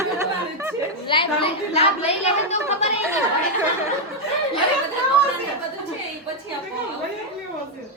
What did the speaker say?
લાભ લઈ લે તો ખબર નહીં પડે. બધા કપડાં ને બધું છે એ પછી આપો. લઈ જ લેવો છે.